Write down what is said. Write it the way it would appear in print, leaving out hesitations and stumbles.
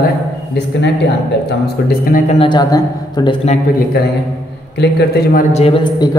Disconnect या unplug, तो हम उसको डिस्कनेक्ट करना चाहते हैं तो डिस्कनेक्ट पे क्लिक करेंगे। क्लिक करते ही जो हमारे JBL speaker.